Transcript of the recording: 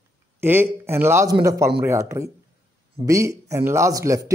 A. Enlargement of pulmonary artery. B. Enlarged left